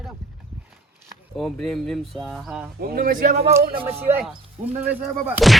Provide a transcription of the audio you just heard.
ઓમ ભ્રીમ ભ્રીમ સ્વાહા. ઓમ નમઃ શિવાય બાબા, ઓમ નમઃ શિવાય, ઓમ નમઃ શિવાય બાબા.